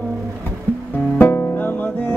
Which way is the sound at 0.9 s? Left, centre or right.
Left.